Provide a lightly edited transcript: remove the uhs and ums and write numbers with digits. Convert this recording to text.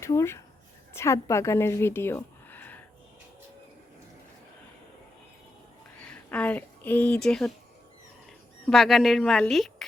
মিঠুর ছাদ বাগানের ভিডিও। আর এই যে বাগানের মালিক।